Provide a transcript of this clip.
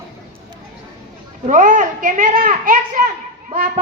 Roll camera action. Bapa.